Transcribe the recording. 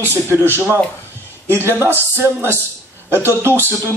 Переживал. И для нас ценность – это Дух Святой.